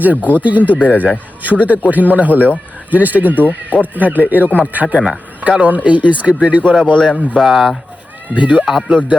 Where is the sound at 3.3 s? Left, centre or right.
Left.